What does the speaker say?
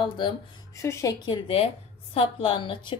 Aldım. Şu şekilde saplarını çıkarttım.